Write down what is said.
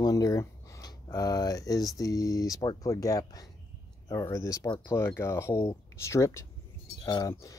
Cylinder, is the spark plug gap or the spark plug hole stripped?